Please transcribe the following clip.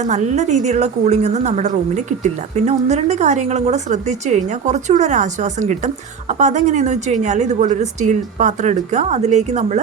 നല്ല രീതിയിലുള്ള കൂളിംഗ് ഒന്നും നമ്മുടെ റൂമിൽ കിട്ടില്ല. പിന്നെ ഒന്ന് രണ്ട് കാര്യങ്ങളും കൂടെ ശ്രദ്ധിച്ചു കഴിഞ്ഞാൽ കുറച്ചുകൂടെ ഒരു ആശ്വാസം കിട്ടും. അപ്പോൾ അതെങ്ങനെയാണെന്ന് വെച്ച് കഴിഞ്ഞാൽ ഇതുപോലൊരു സ്റ്റീൽ പാത്രം എടുക്കുക, അതിലേക്ക് നമ്മൾ